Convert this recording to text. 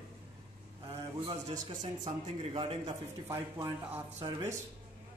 We was discussing something regarding the 55 point of service.